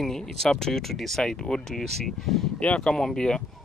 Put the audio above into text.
It's up to you to decide what do you see. Yeye akamwambia.